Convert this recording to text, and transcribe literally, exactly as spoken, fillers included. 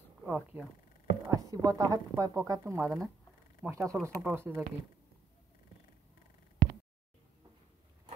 Ó, aqui, ó. Aí se botar vai, vai pocar a tomada, né? Vou mostrar a solução pra vocês aqui.